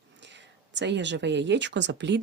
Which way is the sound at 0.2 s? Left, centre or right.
Right.